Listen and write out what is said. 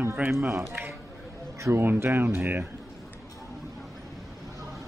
I'm very much drawn down here.